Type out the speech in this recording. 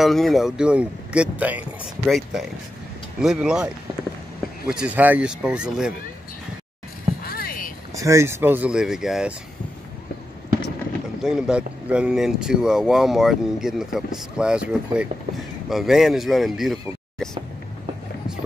You know, doing good things, great things, living life, which is how you're supposed to live it. It's how you're supposed to live it, guys. I'm thinking about running into Walmart and getting a couple of supplies real quick. My van is running beautiful, guys.